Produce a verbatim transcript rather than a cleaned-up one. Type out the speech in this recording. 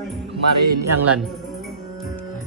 Made in England.